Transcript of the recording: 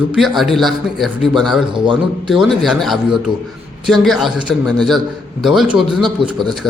રૂપિયા 2.5 લાખની એફડી બનાવેલ હોવાનું તેઓને ધ્યાને આવ્યું હતું. જે અંગે આસિસ્ટન્ટ મેનેજર ધવલ ચૌધરીને પૂછપરછ.